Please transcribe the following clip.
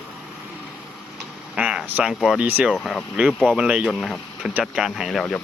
สร้างปอดีเซลครับหรือปอบรรลัยยนต์นะครับเพิ่นจัดการให้แล้วเรียบ